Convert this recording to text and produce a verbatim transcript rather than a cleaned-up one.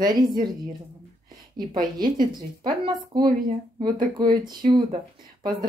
Зарезервирована. И поедет жить в Подмосковье. Вот такое чудо. Поздравляю.